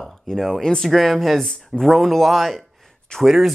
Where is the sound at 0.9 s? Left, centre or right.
Centre.